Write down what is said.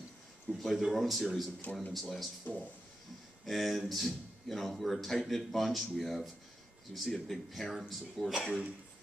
who played their own series of tournaments last fall. And, you know, we're a tight-knit bunch. We have, as you see, a big parent support group.